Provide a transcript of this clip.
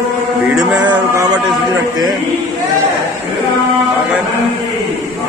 भीड़ में रुकावट इसलिए रखते हैं।